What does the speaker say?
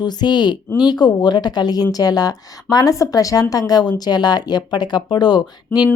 చూసి నీకు ఊరట కలిగించేలా, మనసు ప్రశాంతంగా ఉంచేలా ఎప్పటికప్పుడు నిన్ను.